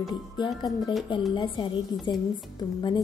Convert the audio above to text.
ಯಾಕಂದರೆ ಎಲ್ಲ ಸ್ಯಾರಿ ಡಿಸೈನ್ಸ್ ತುಂಬಾ.